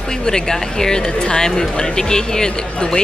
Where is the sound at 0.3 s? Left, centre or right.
Centre.